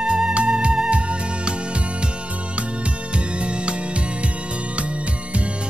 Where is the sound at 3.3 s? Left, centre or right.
Right.